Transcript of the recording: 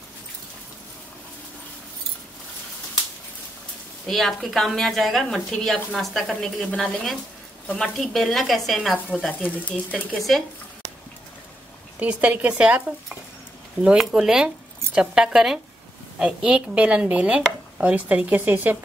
तो ये आपके काम में आ जाएगा। मट्ठी भी आप नाश्ता करने के लिए बना लेंगे। तो मट्ठी बेलना कैसे है मैं आपको बताती हूँ। देखिए इस तरीके से, तो इस तरीके से आप लोई को लें, चपटा करें और एक बेलन बेलें और इस तरीके से इसे।